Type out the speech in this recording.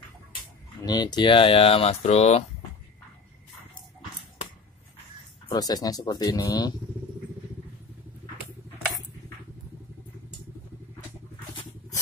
Ini dia ya Mas Bro. Prosesnya seperti ini.